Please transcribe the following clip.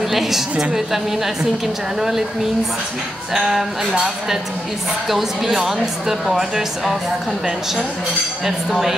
Relation to it. I mean, I think in general it means a love that goes beyond the borders of convention. That's the way.